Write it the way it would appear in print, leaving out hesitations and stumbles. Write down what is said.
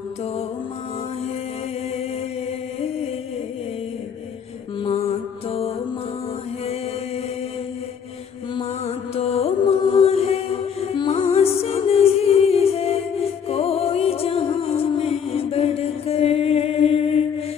तो माँ है, माँ तो माँ है, माँ तो माँ है, माँ से नहीं है कोई जहाँ में बढ़कर।